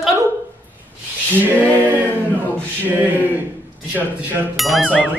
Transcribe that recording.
Shame ነው shame። ቲሸርት ቲሸርት በ50 ብር።